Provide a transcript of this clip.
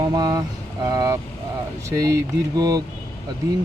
মা সেই দীর্ঘ দিন।